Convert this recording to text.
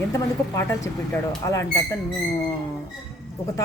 ఎంతమందికో పాఠాలు చెప్పింటాడు. అలాంటి అతను ఒక.